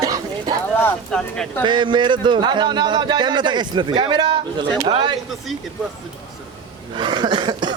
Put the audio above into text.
প্রেমের দোকান। ক্যামেরা তাকাইস না তুই। ক্যামেরা।